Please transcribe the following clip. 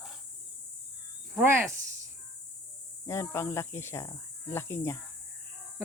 Fresh. Yan po, ang laki siya. Laki niya.